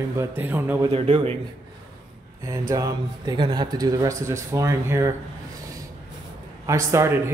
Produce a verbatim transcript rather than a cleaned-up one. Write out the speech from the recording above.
But they don't know what they're doing. And um, they're gonna have to do the rest of this flooring here. I started here.